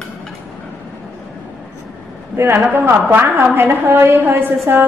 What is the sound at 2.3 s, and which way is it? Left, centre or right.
A woman's voice, right.